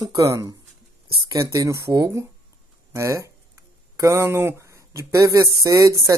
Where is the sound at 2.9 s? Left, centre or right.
Right.